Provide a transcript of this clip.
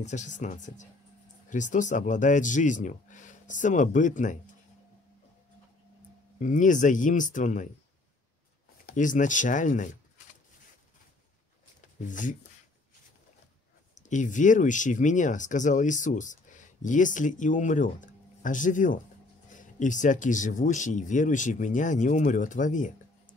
16. Христос обладает жизнью, самобытной, незаимствованной, изначальной. И верующий в Меня, сказал Иисус, если и умрет, оживет. И всякий живущий и верующий в Меня не умрет вовек.